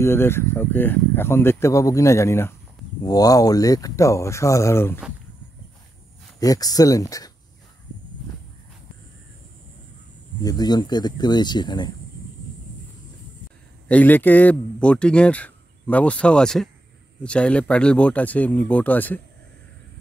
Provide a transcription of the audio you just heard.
এদের কাউকে এখন দেখতে পাবো কিনা জানি না। ওয়াও, লেকটা অসাধারণ, এক্সেলেন্ট। যে দুজনকে দেখতে পেয়েছি এখানে। এই লেকে বোটিংয়ের ব্যবস্থাও আছে, চাইলে প্যাডেল বোট আছে, এমনি বোটও আছে।